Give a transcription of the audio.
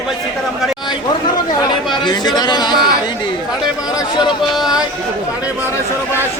सीताराम गाडी. 1250 रुपये, 1250 रुपये, 1250 रुपये.